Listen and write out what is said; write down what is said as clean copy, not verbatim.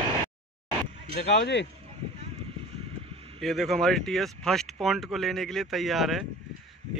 दिखाओ जी। ये देखो हमारी TS first point को लेने के लिए तैयार है।